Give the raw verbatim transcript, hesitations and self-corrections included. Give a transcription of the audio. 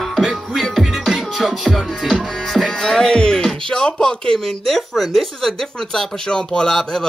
Make way for the big truck shunting. Step, Hey, Sean Paul came in different. This is a different type of Sean Paul I've ever